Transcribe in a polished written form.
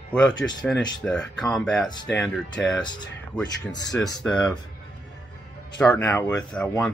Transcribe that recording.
Well, just finished the combat standard test, which consists of starting out with a 1